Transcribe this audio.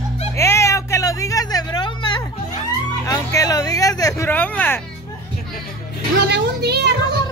Aunque lo digas de broma. Aunque lo digas de broma. Lo de un día, Rosa.